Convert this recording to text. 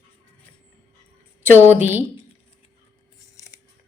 ചോതി.